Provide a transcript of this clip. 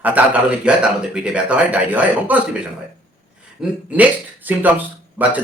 আর তার কারণে কি হয়, তার মধ্যে পেটে ব্যথা হয়, ডায়রিয়া হয় এবং কনস্টিপেশন হয়। নেক্সট সিমটমস বাচ্চাদের।